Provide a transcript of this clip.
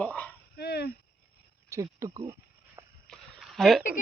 చెట్టుకు అదే.